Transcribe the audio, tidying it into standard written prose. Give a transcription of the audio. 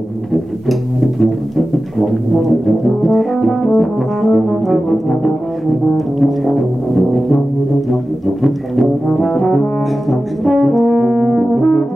(no speech)